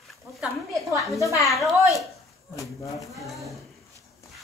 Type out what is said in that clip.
Nó cắm điện thoại vào cho bà rồi. Bảy bát.